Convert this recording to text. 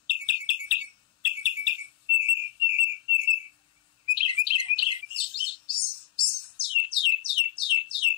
(no speech)